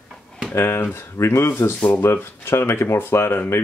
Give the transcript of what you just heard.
And remove this little lip, try to make it more flat and maybe